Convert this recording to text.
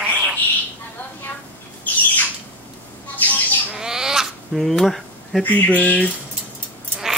Mwah. Happy bird.